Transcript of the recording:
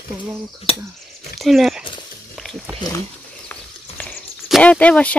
Thế nè. Mẹ té vào.